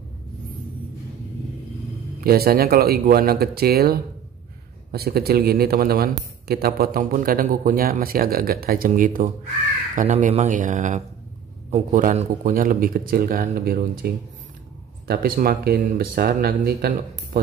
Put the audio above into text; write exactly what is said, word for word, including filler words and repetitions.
Biasanya kalau iguana kecil, masih kecil gini teman-teman, kita potong pun kadang kukunya masih agak-agak tajam gitu, karena memang ya ukuran kukunya lebih kecil kan, lebih runcing. Tapi semakin besar, nah ini kan.